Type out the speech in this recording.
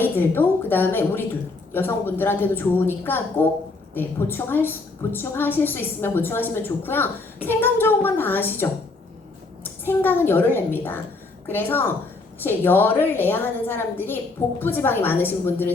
아이들도 그 다음에 우리들 여성분들한테도 좋으니까 꼭 네, 보충하실 수 있으면 보충하시면 좋고요. 생강 좋은 건 다 아시죠? 생강은 열을 냅니다. 그래서 사실 열을 내야 하는 사람들이 복부 지방이 많으신 분들은.